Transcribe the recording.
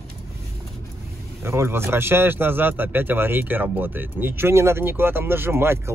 Руль возвращаешь назад, опять аварийка работает. Ничего не надо никуда там нажимать.